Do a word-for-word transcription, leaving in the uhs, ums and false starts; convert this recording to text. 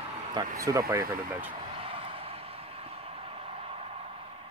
Так, сюда поехали дальше.